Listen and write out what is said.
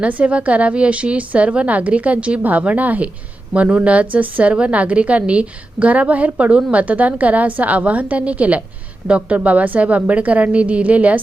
जनसेवा करावी अशी सर्व नागरिकांची भावना आहे. म्हणूनच सर्व नागरिकांनी घराबाहेर पडून मतदान करा असं आवाहन त्यांनी केलंय. डॉक्टर बाबासाहेब आंबेडकरांनी लिहिलेल्या.